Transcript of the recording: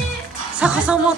逆さま。